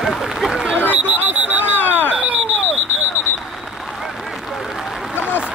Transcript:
Go outside. Come on.